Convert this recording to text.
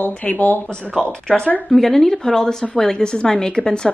table. What's it called? Dresser? I'm gonna need to put all this stuff away. Like this is my makeup and stuff.